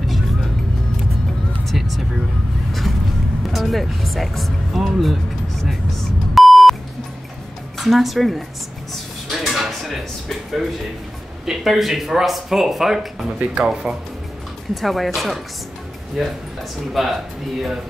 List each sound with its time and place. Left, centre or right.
1.7 s vehicle: centre
3.5 s speech: centre
5.7 s beep: centre
7.8 s speech: centre
9.3 s a sound: centre
11.4 s speech: centre
13.6 s speech: right
14.7 s speech: centre